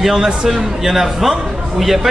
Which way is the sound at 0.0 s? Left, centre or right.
Centre.